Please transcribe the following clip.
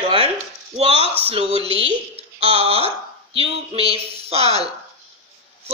One, walk slowly or you may fall.